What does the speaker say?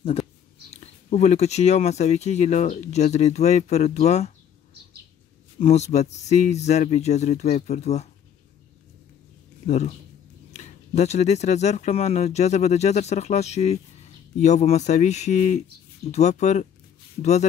وبلیکو چې یو مساوي کیږي له جذر دوه پر دوه مثبت سی ضرب جذر دوه پر دوه لرو. دا چې له دې سره ضرب کړم نو جذر به د جذر سره خلاص شي، یو به مساوي شي دوه پر دوه.